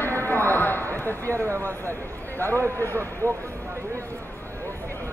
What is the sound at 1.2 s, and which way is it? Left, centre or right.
Speech, right.